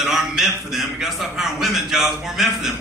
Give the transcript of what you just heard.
That aren't meant for them. We got to stop hiring women jobs that weren't meant for them.